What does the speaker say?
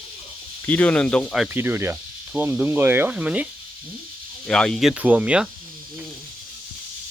비료는 아니 비료야. 두엄 넣은 거예요, 할머니? 야, 이게 두엄이야?